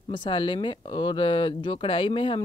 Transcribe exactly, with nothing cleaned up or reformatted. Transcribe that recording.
मसाले में। और जो कढ़ाई में हम।